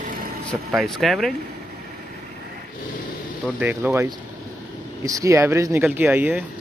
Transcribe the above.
27 का एवरेज। तो देख लो गाइस, इसकी एवरेज निकल के आई है।